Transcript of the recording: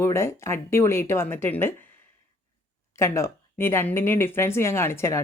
ഇവിടെ അടിപൊളിയായിട്ട് വന്നിട്ടുണ്ട്. കണ്ടോ? ഇനി രണ്ടിന്റെയും ഡിഫറൻസ് ഞാൻ കാണിച്ചു തരാം.